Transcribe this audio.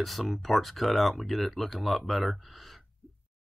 Some parts cut out and we get it looking a lot better.